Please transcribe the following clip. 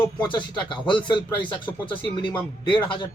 85 টাকা, wholesale price 185, minimum 1500।